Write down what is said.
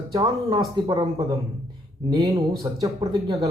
సత్యాన్నాస్తి పరం పదం. నేను సత్యప్రతిజ్ఞ గల.